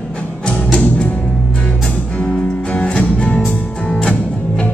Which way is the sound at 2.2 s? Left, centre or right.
Left.